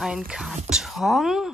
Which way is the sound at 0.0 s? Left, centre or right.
Centre.